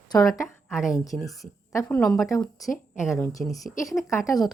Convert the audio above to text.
চড়াটা 2.5 ইঞ্চি নিচ্ছি, তারপর লম্বাটা হচ্ছে 11 ইঞ্চি নিচ্ছি। এখানে কাটা যত।